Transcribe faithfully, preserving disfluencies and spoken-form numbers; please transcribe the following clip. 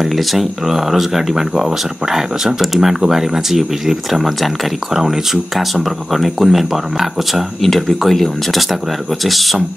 चाहिँ रोजगार डिमान्डको अवसर पठाएको छ। त्यो डिमान्डको बारेमा चाहिँ यो भिडियोभित्र म जानकारी गराउनेछु। कहाँ सम्पर्क गर्ने, कुन म्यान पावरमा आएको छ, इन्टरभ्यू कहिले हुन्छ जस्ता कुराहरूको चाहिँ।